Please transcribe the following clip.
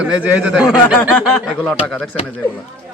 এই যে দেখেন, এগুলো টাকা দেখছেন, এই যে এগুলো।